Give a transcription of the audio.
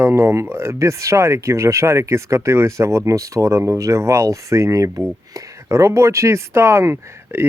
Без шариків вже шарики скотилися в одну сторону, вже вал синій був. Робочий стан.